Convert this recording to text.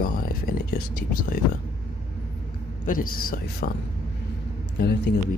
Drive and it just tips over. But it's so fun. I don't think I'll be